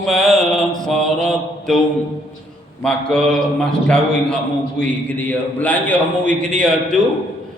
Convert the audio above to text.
Ma faradtum. Maka mas kawin hok mu bui ke dia, belanja hok mu bui ke dia tu.